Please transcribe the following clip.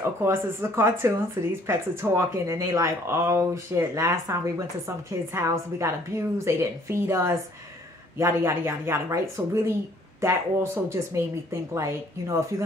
Of course, this is a cartoon, so these pets are talking and they like, oh shit, last time we went to some kid's house, we got abused, they didn't feed us, yada, yada, yada, yada, right? So really, that also just made me think like, you know, if you're